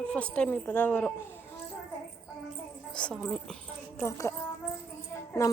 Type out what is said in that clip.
First time இப்போ தான் வரும் சாமி பார்க்க.